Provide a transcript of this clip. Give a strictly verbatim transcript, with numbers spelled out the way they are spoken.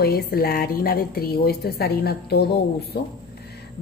Es la harina de trigo. Esto es harina todo uso.